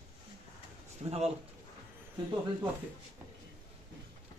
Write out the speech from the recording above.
تعملها غلط. عشان تقف لازم تقف كده.